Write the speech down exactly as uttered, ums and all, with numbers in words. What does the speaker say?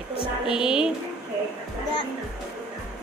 E.